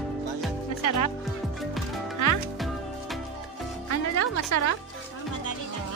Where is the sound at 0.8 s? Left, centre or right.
Left.